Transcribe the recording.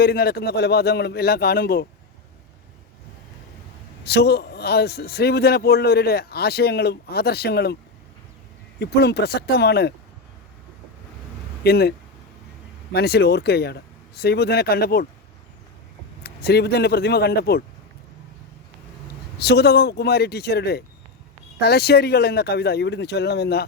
പേരിൽ നടക്കുന്ന കൊലപാതകങ്ങളും എല്ലാം കാണുമ്പോൾ ശ്രീബുദ്ധനെ പോലുള്ളവരുടെ ആശയങ്ങളും ആദർശങ്ങളും ഇപ്പോഴും പ്രസക്തമാണ് എന്ന് മനസ്സിൽ ഓർക്കുകയാണ്. ശ്രീബുദ്ധനെ കണ്ടപ്പോൾ, ശ്രീബുദ്ധന്റെ പ്രതിമ കണ്ടപ്പോൾ സുഗതകുമാരി ടീച്ചറുടെ തലശ്ശേരികൾ എന്ന കവിത ഇവിടുന്ന് ചൊല്ലണമെന്ന.